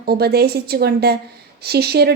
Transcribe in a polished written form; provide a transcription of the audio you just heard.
ഉപദേശിച്ചുകൊണ്ട് ശിഷ്യരുടെ.